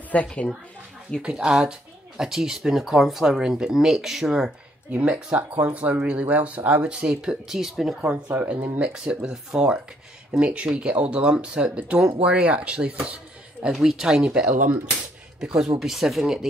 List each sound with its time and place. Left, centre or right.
0.1 s a woman's voice: centre
1.2 s speech: centre
4.9 s speech: centre
8.0 s speech: right
8.7 s speech: centre